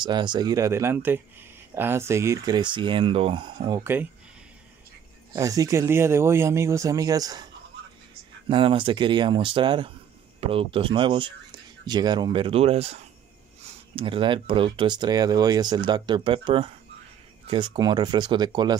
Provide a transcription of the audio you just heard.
A seguir adelante, a seguir creciendo, ¿ok? Así que el día de hoy, amigos, amigas, nada más te quería mostrar productos nuevos. Llegaron verduras, ¿verdad? El producto estrella de hoy es el Dr. Pepper, que es como refresco de cola.